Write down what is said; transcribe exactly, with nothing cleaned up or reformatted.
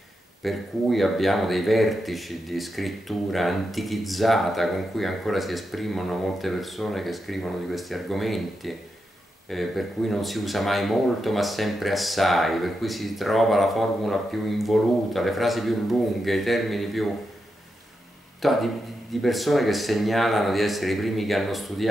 Per cui abbiamo dei vertici di scrittura antichizzata con cui ancora si esprimono molte persone che scrivono di questi argomenti, eh, per cui non si usa mai molto ma sempre assai, per cui si trova la formula più involuta, le frasi più lunghe, i termini più... di, di persone che segnalano di essere i primi che hanno studiato.